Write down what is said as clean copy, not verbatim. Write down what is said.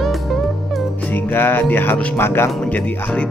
Sehingga dia harus magang menjadi ahli.